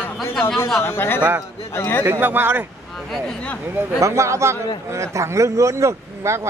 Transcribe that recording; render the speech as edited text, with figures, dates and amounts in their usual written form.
Vẫn gặp nhau được. Vâng. Kính bác Mão đi. Bác Mão bác thẳng lưng ưỡn ngực bác.